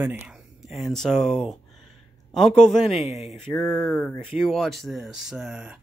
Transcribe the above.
Vinny. And so, Uncle Vinny, if you watch this,